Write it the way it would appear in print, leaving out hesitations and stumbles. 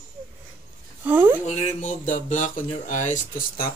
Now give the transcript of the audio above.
You only remove the black on your eyes to stop.